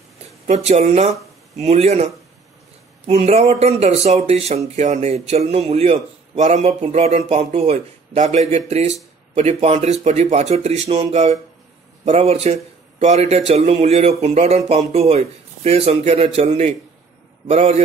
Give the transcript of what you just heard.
તો ચલના મૂલ્યના પુનરાવર્તન દર્શાવતી સંખ્યાને, ચલનું મૂલ્ય વારંવાર પુનરાવર્તન પામતું હોય, દાખલા કે 30, પછી 35, પછી પાછો 30નો અંક આવે, બરાબર છે? તો આ રીતે ચલનું મૂલ્ય જો પુનરાવર્તન પામતું હોય તે સંખ્યાના ચલની, બરાબર છે.